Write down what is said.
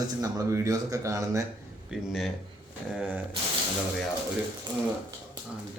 വെച്ചാൽ നമ്മളെ വീഡിയോസൊക്കെ കാണുന്ന പിന്നെ എന്താ പറയുക, ഒരു ആളുടെ.